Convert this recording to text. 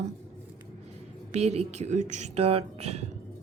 1, 2, 3, 4.